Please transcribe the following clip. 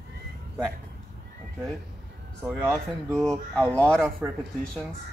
back, okay? So we often do a lot of repetitions.